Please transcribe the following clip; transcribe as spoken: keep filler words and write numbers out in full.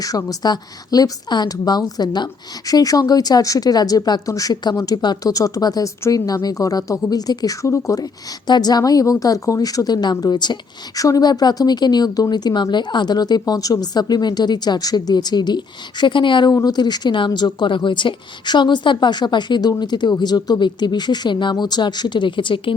সংস্থা lips and বাউন্ডসের নাম। সেই সঙ্গে ওই চার্জশিটে রাজ্যের প্রাক্তন শিক্ষামন্ত্রী পার্থ চট্টোপাধ্যায়ের স্ত্রীর নামে গড়া তহবিল থেকে শুরু করে তার জামাই এবং তার ঘনিষ্ঠদের নাম রয়েছে। শনিবার প্রাথমিকে নিয়োগ দুর্নীতি মামলায় আদালতে পঞ্চম সাপ্লিমেন্টারি চার্জশিট দিয়েছে ইডি। সেখানে আরও উনতিরিশটি নাম যোগ করা হয়েছে। সংস্থার পাশাপাশি দুর্নীতিতে অভিযুক্ত ব্যক্তি বিশেষের নামও চার্জশিটে রেখেছে।